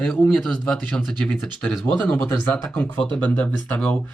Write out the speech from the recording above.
U mnie to jest 2904 zł, no bo też za taką kwotę będę wystawiał.